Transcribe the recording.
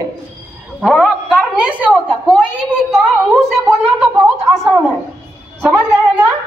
वहां करने से होता। कोई भी काम मुंह से बोलना तो बहुत आसान है, समझ रहे हैं ना?